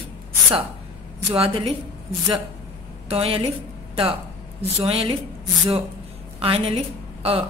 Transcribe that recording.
सा, ज़वाद अलिफ ज़, तोय अलिफ ता, ज़ोय अलिफ ज़ो, आइन अलिफ अ।